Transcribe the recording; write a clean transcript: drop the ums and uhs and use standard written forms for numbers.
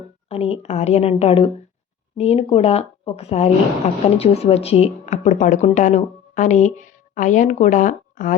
అని ఆర్యన్ అంటాడు. నేను కూడా ఒకసారి అక్కని చూసి వచ్చి అప్పుడు పడుకుంటాను అని అయాన్ కూడా.